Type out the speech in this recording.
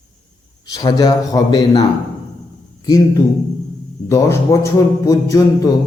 সাজা হবে না, কিন্তু 10 বছর পর্যন্ত।